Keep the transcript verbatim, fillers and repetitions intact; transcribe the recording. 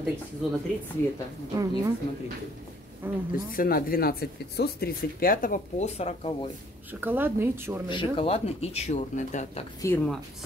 Модель сезона, три цвета. Вот Угу. них, смотрите. Угу. То есть цена двенадцать пятьсот с тридцать пятого по сороковой. Шоколадный и черный, да? Шоколадный и черный, да. Так, фирма.